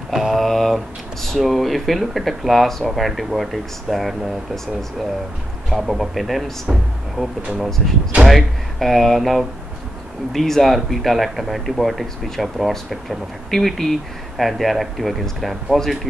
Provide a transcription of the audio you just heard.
So if we look at the class of antibiotics, then this is carbapenems. I hope the pronunciation is right. Now these are beta-lactam antibiotics which have broad spectrum of activity, and they are active against gram positive.